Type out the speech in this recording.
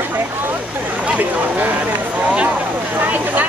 ที่เป็นกรรมการ